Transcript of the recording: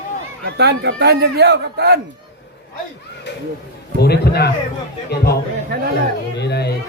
กัปตันกัปตันอย่างเดียวกัปตัน ภูริชนาเกตทอง แค่นั้นแหละ โอ้โหนี้ได้